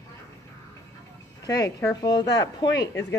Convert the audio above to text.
Okay, careful of that point is going